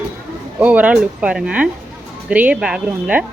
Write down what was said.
Overall look பாருங்கள். Grey பேக்ரவுண்டில்.